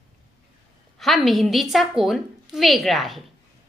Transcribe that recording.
हा मेहंदीचा कोन वेगळा आहे.